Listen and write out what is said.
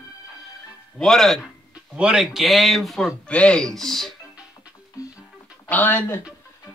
What a game for Base.